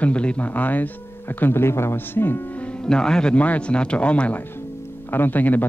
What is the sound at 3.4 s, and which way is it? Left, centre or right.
Speech, left.